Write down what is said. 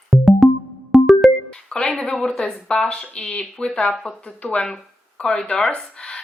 Kolejny wybór to jest Bash i płyta pod tytułem Corridors.